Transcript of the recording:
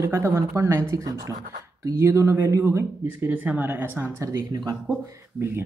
रखा था 1.96 एंगस्ट्रॉम। तो ये दोनों वैल्यू हो गई, जिसकी वजह से हमारा ऐसा आंसर देखने को आपको मिल गया।